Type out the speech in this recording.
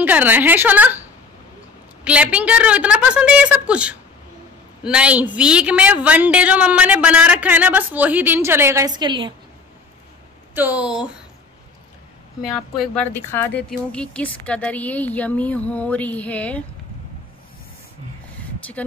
कर रहे हैं सोना, क्लैपिंग कर रहे हो, इतना पसंद है ये सब कुछ? नहीं, वीक में वन डे जो मम्मा ने बना रखा है ना, बस वही दिन चलेगा इसके लिए। तो मैं आपको एक बार दिखा देती हूँ कि किस कदर ये यमी हो रही है चिकन।